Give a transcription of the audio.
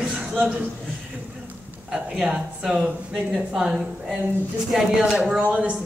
Love to, yeah, so making it fun. And just the idea that we're all in this.